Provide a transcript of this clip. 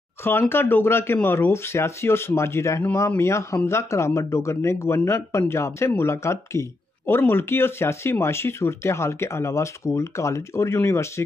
खानका डोगरा के मारूफ सियासी और समाजी रहनुमा मियाँ हमज़ा करामत डोगर ने गवर्नर पंजाब से मुलाकात की और मुल्की और सियासी माशी सूरत हाल के अलावा स्कूल, कॉलेज और यूनिवर्सिटी।